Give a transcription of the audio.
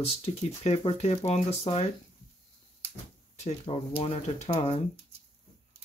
Sticky paper tape on the side. Take out one at a time.